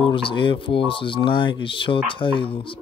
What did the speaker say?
Jordans, Air Forces, Nikes, Chuck Taylors.